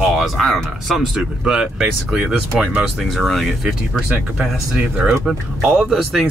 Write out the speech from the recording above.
Pause. I don't know, something stupid. But basically at this point, most things are running at 50% capacity if they're open. All of those things.